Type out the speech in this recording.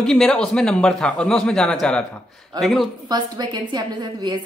क्योंकि मेरा उसमें नंबर था और मैं उसमें जाना चाह रहा था, लेकिन फर्स्ट वैकेंसी आपने शायद।